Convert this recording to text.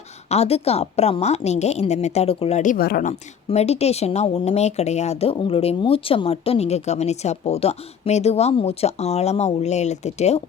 அதுக்கு அப்புறமா நீங்கள் இந்த மெத்தடுக்குள்ளாடி வரணும். மெடிடேஷன்னா ஒன்றுமே கிடையாது. உங்களுடைய மூச்சை மட்டும் நீங்கள் கவனித்தா போதும். மெதுவாக மூச்சை ஆழமாக உள்ளே இழுத்துட்டு.